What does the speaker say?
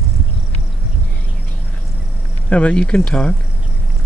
Yeah, but you can talk.